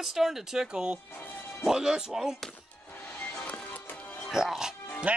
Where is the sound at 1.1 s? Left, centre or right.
Left.